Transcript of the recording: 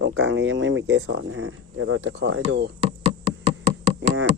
ตรงกลางนี้ยังไม่มีเกสรนะฮะ เดี๋ยวเราจะเคาะให้ดู นี่ฮะ